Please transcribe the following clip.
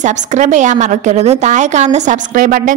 Subscribe ചെയ്യാൻ മറക്കരുത്. താഴെ കാണുന്ന സബ്സ്ക്രൈബ് ബട്ടൺ.